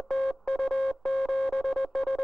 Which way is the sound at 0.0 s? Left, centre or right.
Centre.